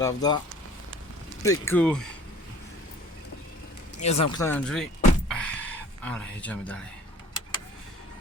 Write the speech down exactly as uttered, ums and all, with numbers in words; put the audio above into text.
Prawda? Pyku. Nie zamknąłem drzwi, ale jedziemy dalej.